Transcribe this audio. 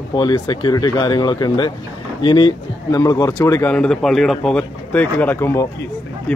Police security കാര്യങ്ങളൊക്കെ ഉണ്ട്. ഇനി നമ്മൾ കുറച്ചുകൂടി കാണേണ്ടത് പള്ളിയുടെ പുറത്തേക്ക് കടക്കുമ്പോൾ.